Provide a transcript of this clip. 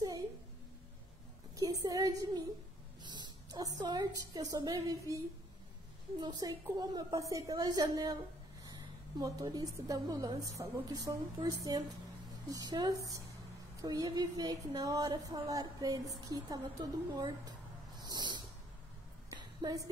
Sei o que será de mim. A sorte que eu sobrevivi. Não sei como eu passei pela janela. O motorista da ambulância falou que foi 1% de chance que eu ia viver, que na hora falaram pra eles que estava tudo morto. Mas